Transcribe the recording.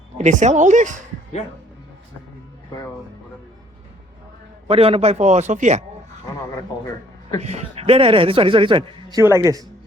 They sell all this? Yeah. Well, whatever. What do you want to buy for Sophia? I don't know. I'm gonna call her. There, there, there. This one, this one, this one. She will like this.